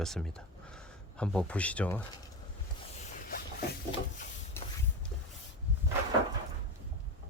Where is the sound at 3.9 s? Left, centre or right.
Left.